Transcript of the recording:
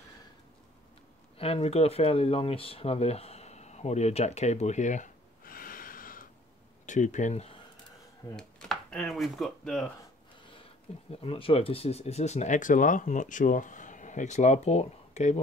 And we've got a fairly longish another audio jack cable here, 2-pin. And we've got the, I'm not sure if this is this an XLR? I'm not sure, XLR port cable.